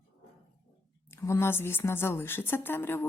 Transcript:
Вона, звісно, залишиться темрявою.